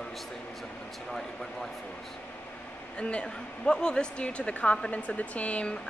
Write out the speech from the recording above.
Those things, and tonight it went right for us. And what will this do to the confidence of the team?